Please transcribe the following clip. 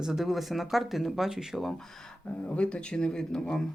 Задивилася на карти, не бачу, що вам видно чи не видно вам.